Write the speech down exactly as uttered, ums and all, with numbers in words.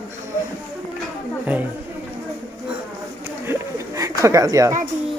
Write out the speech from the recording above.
Hai. Kakak siap. Tadi.